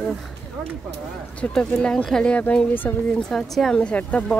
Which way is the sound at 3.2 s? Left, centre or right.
Centre.